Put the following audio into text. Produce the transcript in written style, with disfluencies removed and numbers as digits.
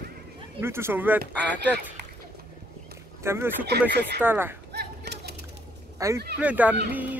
Nous tous on veut être à la tête. Tu as vu aussi comment cette star-là a eu plein d'amis.